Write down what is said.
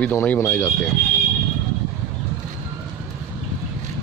भी दोनों ही बनाए जाते हैं।